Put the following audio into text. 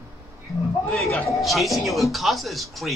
They got chasing you with Casa is crazy.